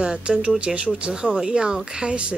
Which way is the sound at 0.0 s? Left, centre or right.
Centre.